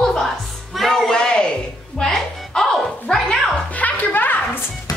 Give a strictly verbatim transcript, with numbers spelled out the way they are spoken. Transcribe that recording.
Of us. No way. When? Oh, right now. Pack your bags.